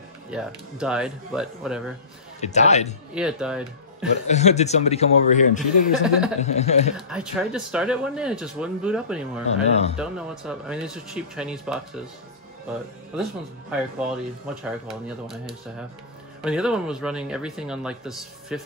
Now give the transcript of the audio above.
Yeah, died, but whatever. It died? Yeah, it died. What, did somebody come over here and treat it or something? I tried to start it one day and it just wouldn't boot up anymore. Oh, no. I don't know what's up. I mean, these are cheap Chinese boxes, but this one's higher quality, much higher quality than the other one I used to have. I mean, the other one was running everything on like this